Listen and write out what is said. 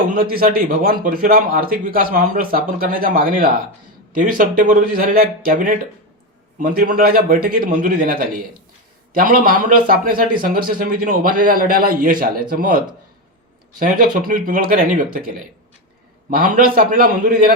उन्नतीसाठी भगवान परशुराम आर्थिक विकास महामंडळ स्थापन करण्याच्या मागणीला 23 सप्टेंबर रोजी झालेल्या कॅबिनेट मंत्रिमंडळाच्या बैठकीत मंजुरी देण्यात आली आहे. त्यामुळे महामंडळ स्थापनेसाठी संघर्ष समितीने उभारलेल्या लढ्याला यश आल्याचं मत संयोजक स्वप्नील पिंगळकर यांनी व्यक्त केलं आहे. महामंडळ स्थापनेला मंजुरी देण्यात.